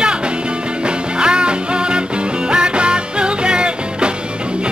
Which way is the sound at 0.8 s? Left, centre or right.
Right.